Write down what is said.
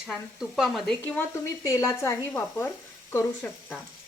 छान तुपामध्ये किंवा तुम्ही तेलाचाही वापर करू शकता.